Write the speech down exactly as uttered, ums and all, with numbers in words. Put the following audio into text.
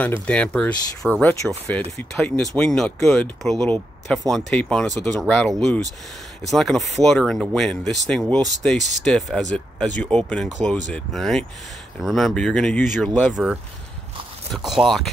Kind of dampers for a retrofit, if you tighten this wing nut good, put a little Teflon tape on it so it doesn't rattle loose, it's not gonna flutter in the wind. This thing will stay stiff as it as you open and close it. All right, and remember, you're gonna use your lever to clock.